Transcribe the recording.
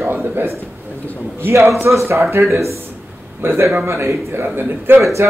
All the best. Thank you so much. He also started his Mridangam and 8th year. அந்த நிற்க வச்சா.